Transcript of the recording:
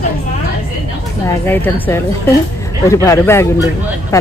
Bag ഐറ്റംസുകൾ ഒരുപാട് ബാഗുണ്ട്. പല.